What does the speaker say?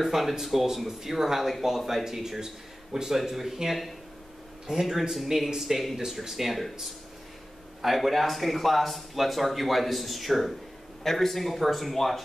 Underfunded schools and with fewer highly qualified teachers, which led to a hindrance in meeting state and district standards. I would ask in class, let's argue why this is true. Every single person watching.